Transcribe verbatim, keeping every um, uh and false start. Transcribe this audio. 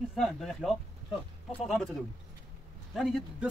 زن به اخلاق خب ما سال هم بتدونی. یعنی یه.